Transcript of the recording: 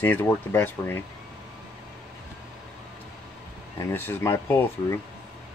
Seems to work the best for me. And this is my pull through.